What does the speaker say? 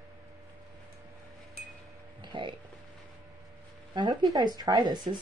Okay. I hope you guys try this. This